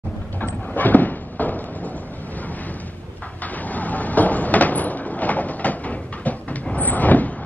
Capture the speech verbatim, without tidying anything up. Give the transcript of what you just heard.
(no speech)